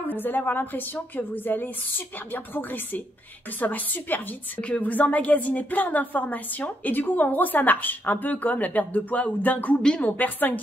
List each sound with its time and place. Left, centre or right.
0.1 s a woman's voice: left
9.8 s a woman's voice: centre
10.0 s a woman's voice: left